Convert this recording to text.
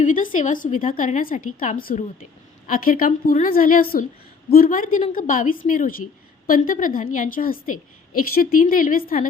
विविध सेवा सुविधा करण्यासाठी काम सुरू होते. अखेर काम पूर्ण झाले असून गुरुवार दिनांक 22 मे रोजी पंतप्रधान यांच्या हस्ते 103 रेल्वे स्थानक.